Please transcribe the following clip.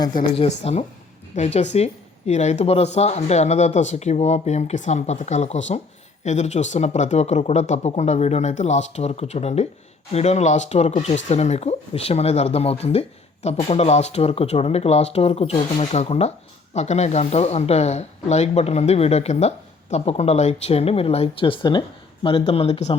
నేను తెలియజేస్తాను. దయచేసి ఈ రైతు భరోసా అంటే అన్నదాత సుఖీభవ, పిఎం కిసాన్ పథకాల కోసం ఎదురు చూస్తున్న ప్రతి ఒక్కరు కూడా తప్పకుండా వీడియోని అయితే లాస్ట్ వరకు చూడండి. వీడియోను లాస్ట్ వరకు చూస్తేనే మీకు విషయం అనేది అర్థమవుతుంది. తప్పకుండా లాస్ట్ వరకు చూడండి. ఇక లాస్ట్ వరకు చూడటమే కాకుండా పక్కనే గంట అంటే లైక్ బటన్ ఉంది వీడియో కింద, తప్పకుండా లైక్ చేయండి. మీరు లైక్ చేస్తేనే మరింత మందికి.